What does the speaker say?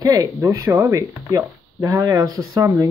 Okej, då kör vi. Ja, det här är alltså samling.